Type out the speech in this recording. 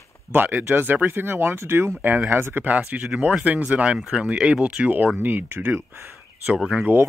But it does everything I want it to do, and it has the capacity to do more things than I'm currently able to or need to do. So we're going to go over.